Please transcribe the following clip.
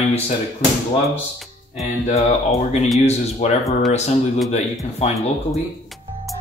New set of clean gloves, and all we're going to use is whatever assembly lube that you can find locally.